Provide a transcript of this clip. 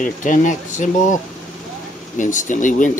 10x symbol. Instantly went.